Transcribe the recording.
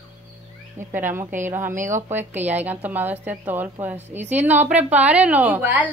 Esperamos que ahí los amigos, pues, que ya hayan tomado este atol, pues. Y si no, prepárenlo. Igual.